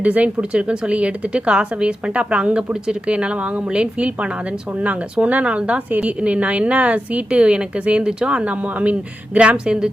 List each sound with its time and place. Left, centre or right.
0.0 s speech: right